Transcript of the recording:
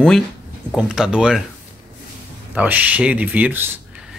Ruim, o computador tava cheio de vírus.